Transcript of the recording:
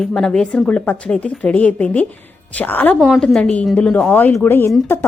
మన వేరుశనగ గుళ్ళ పచ్చడి అయితే రెడీ అయిపోయింది. చాలా బాగుంటుందండి. ఇందులో ఆయిల్ కూడా ఎంత